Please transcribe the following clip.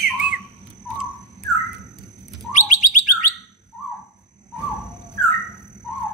(no speech)